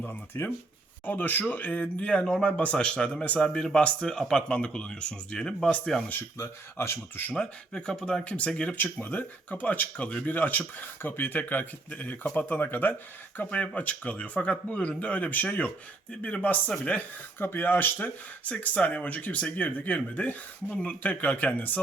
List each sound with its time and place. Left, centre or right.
0.0 s speech: left
1.8 s speech: left
2.2 s speech: centre
2.5 s speech: left; by 6.1 s centre
6.3 s speech: left
7.3 s speech: centre
8.8 s speech: left
10.3 s speech: left
17.4 s speech: left